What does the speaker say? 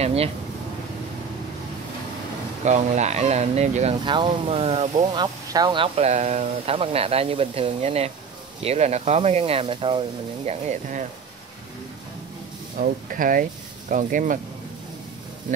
Nha. Còn lại là anh em chỉ cần tháo 4 ốc, 6 ốc là tháo mặt nạ ra như bình thường nha anh em. Chỉ là nó khó mấy cái ngàm này thôi, mình hướng dẫn vậy thôi ha. Ok, còn cái mặt.